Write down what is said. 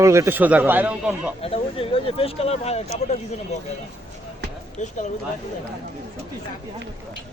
একটু সোজা করেন। এটা ওই যে ফ্রেশ কালার ভাই, কাপড়টা পিছনে বক, ফ্রেশ কালার।